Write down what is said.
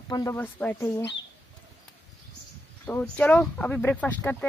अपन तो बस बैठे ही हैं। तो चलो अभी ब्रेकफास्ट करते हैं।